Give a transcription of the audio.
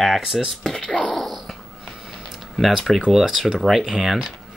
Axis. And that's pretty cool. That's for the right hand.